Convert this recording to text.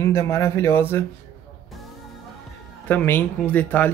Linda, maravilhosa. Também com os detalhes.